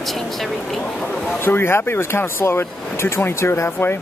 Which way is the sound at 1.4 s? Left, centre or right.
Left.